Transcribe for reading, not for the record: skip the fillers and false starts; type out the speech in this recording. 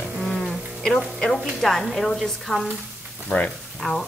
It'll be done. It'll just come out.